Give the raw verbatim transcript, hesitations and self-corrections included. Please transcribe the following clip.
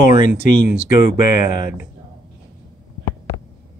Quarantines go bad.